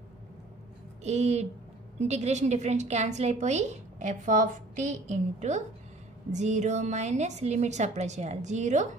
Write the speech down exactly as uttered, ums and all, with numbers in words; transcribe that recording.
ఈ integration difference cancel అయిపోయి f of t into zero minus limits apply చేయాలి zero.